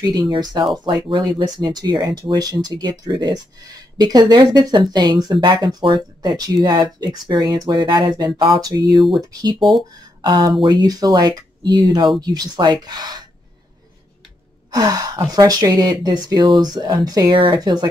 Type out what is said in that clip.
Treating yourself, like really listening to your intuition to get through this, because there's been some things, some back and forth that you have experienced, whether that has been thoughts or you with people, where you feel like, you've just like, I'm frustrated. This feels unfair. It feels like